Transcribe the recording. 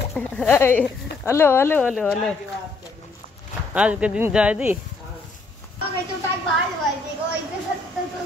Hello, hello, hello, hello. आज के दिन जाए दी।